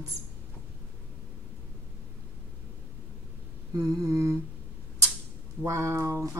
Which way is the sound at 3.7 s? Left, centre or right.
Right.